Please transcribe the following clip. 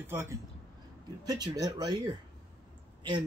If I can get a picture of that right here. And